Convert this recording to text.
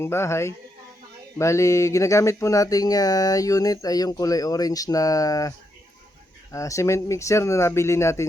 Bahay. Bali, ginagamit po nating unit ay yung kulay orange na cement mixer na nabili natin.